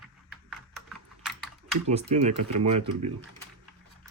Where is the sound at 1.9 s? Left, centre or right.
Centre.